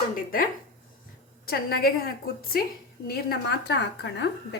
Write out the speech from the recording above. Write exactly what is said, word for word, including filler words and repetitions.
ಕೊಂಡಿದ್ದೆ. ಚೆನ್ನಾಗೆ ಕುದಿಸಿ ನೀರನ್ನ ಮಾತ್ರ ಹಾಕೋಣ.